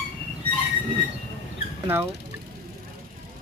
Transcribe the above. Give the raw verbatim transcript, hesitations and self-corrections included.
नाव.